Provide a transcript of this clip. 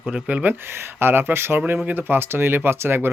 করে ফেলবেন। আর আপনার সর্বনিম্ন কিন্তু 5টা নিলে পাচ্ছেন একবার।